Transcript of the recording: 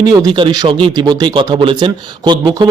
অধিকারীর সঙ্গে ইতিমধ্যেই কথা বলেছেন খোদ মুখ্যমন্ত্রী।